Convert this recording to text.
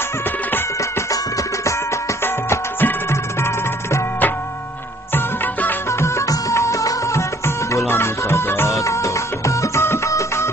ghulamsadat.com.